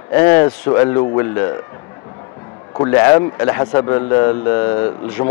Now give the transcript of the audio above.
السؤال الأول، كل عام على حسب الجمهور.